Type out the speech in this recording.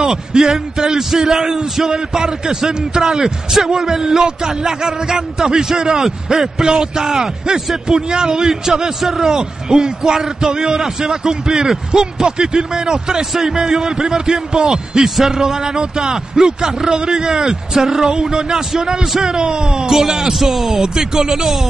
Y entre el silencio del Parque Central se vuelven locas las gargantas villeras. Explota ese puñado de hinchas de Cerro. Un cuarto de hora se va a cumplir. Un poquitín menos, 13 y medio del primer tiempo. Y Cerro da la nota. Lucas Rodríguez. Cerro 1, Nacional 0. Golazo de Cololó.